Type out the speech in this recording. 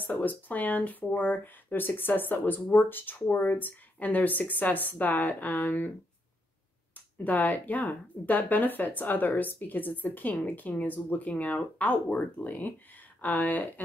That was planned for, there's success that was worked towards, and there's success that benefits others, because it's the king. The king is looking out outwardly. And